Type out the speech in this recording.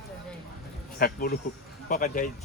อยากบ่รู้ พ่อกรรชัย